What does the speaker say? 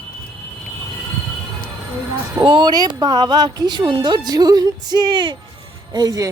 ওরে বাবা, কি সুন্দর ঝুলছে। এই যে।